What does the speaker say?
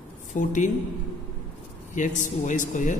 14 x y square.